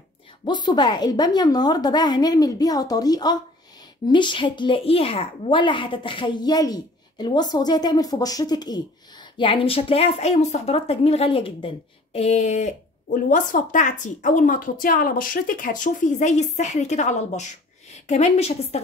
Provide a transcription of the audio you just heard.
بصوا بقى الباميه النهارده بقى هنعمل بيها طريقه مش هتلاقيها ولا هتتخيلي الوصفة دي هتعمل في بشرتك إيه، يعني مش هتلاقيها في اي مستحضرات تجميل غالية جدا. والوصفه بتاعتي أول ما هتحطيها على بشرتك هتشوفي زي السحر كده على البشرة. كمان مش هتستخدمي.